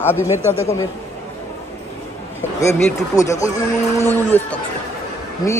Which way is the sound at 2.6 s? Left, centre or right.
Centre.